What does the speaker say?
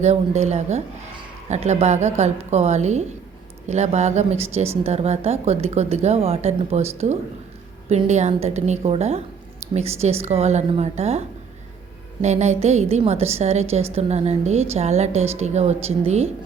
ఉండేలాగా అట్లా బాగా కలుపుకోవాలి. ఇలా బాగా మిక్స్ చేసిన తర్వాత కొద్ది కొద్దిగా వాటర్ని పోస్తూ పిండి అంతటినీ కూడా మిక్స్ చేసుకోవాలన్నమాట. నేనైతే ఇది మొదటిసారి చేస్తున్నానండి. చాలా టేస్టీగా వచ్చింది.